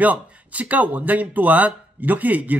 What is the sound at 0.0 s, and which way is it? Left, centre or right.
Speech, right.